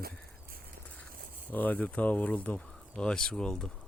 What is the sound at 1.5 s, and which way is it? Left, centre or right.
Speech, left.